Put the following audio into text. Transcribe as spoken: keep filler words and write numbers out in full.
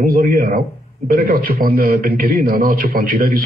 زريارة بالك تشوف بن كرينة أنا تشوف جلالي.